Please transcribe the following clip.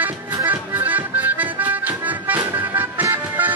(no speech)